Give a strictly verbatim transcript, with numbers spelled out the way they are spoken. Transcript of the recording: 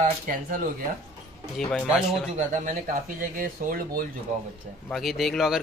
Cancel हो गया। जी भाई माशाल्लाह। डन हो चुका था, मैंने काफी जगह सोल्ड बोल चुका हूँ बच्चा। बाकी देख लो अगर।